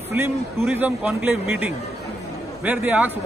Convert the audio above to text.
Film Tourism Conclave meeting where they asked.